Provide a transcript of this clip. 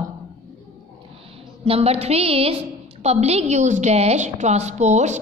Number 3 is public use dash transports.